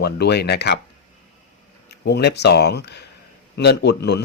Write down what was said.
วนด้วยนะครับ วงเล็บ 2 เงินอุดหนุน